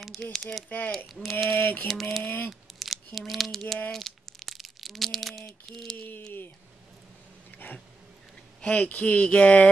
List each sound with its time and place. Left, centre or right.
0.0 s speech: centre
0.7 s speech: left
0.9 s a sound: centre
1.5 s speech: left
1.9 s a sound: centre
2.2 s speech: left
2.8 s speech: centre
3.9 s a sound: centre
8.7 s speech: left